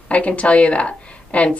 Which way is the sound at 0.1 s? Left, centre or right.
Left.